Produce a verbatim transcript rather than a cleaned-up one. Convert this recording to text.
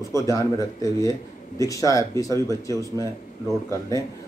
उसको ध्यान में रखते हुए दीक्षा ऐप भी सभी बच्चे उसमें लोड कर लें।